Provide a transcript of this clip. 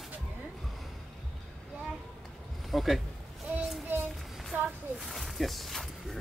Yeah. Okay. And then sausage. Yes.